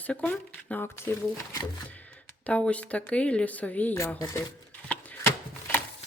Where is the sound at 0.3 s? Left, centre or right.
Left.